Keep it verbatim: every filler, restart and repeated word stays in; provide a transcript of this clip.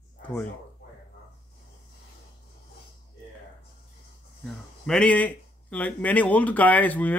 Toy. That's how we're playing, huh? Yeah. Yeah. Many like many old guys remember.